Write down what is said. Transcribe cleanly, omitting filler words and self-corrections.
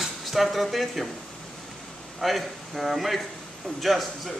Start rotate him. I make just the